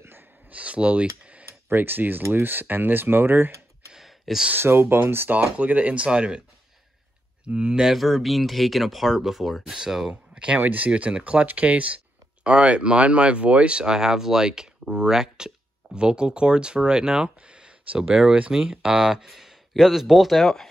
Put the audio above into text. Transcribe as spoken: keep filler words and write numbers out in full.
Slowly breaks these loose, and this motor is so bone stock. Look at the inside of it. Never been taken apart before. So I can't wait to see what's in the clutch case. All right, mind my voice. I have like wrecked vocal cords for right now, so bear with me. Uh, we got this bolt out.